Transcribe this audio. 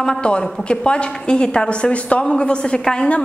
Porque pode irritar o seu estômago e você ficar ainda